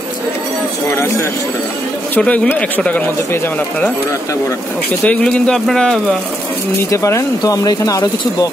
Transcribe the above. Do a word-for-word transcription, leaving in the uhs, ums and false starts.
ছোট এগুলো একশো টাকার মধ্যে পেয়ে যাবেন আপনারা। ওকে, তো এগুলো কিন্তু আপনারা নিতে পারেন। তো আমরা এখানে আরো কিছু বক্স।